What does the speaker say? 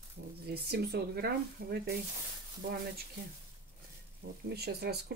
Вот здесь 700 грамм в этой баночке. Вот мы сейчас раскроем.